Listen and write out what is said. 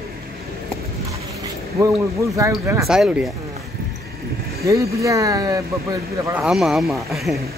உங்களுக்கு ஊர் சாயல்குடி தானே? சாயலுடைய. டெய்லி இப்படி தான் இப்போ எடுக்கிற படம். ஆமாம் ஆமாம்.